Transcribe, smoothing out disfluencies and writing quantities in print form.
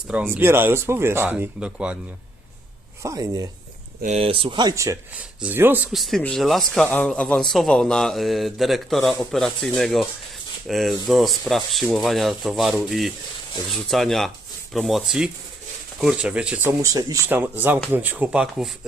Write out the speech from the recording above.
Pstrągi. Zbierają z powierzchni. Tak, dokładnie. Fajnie. Słuchajcie, w związku z tym, że Laska awansował na dyrektora operacyjnego do spraw przyjmowania towaru i wrzucania promocji. Kurczę, wiecie co, muszę iść tam zamknąć chłopaków.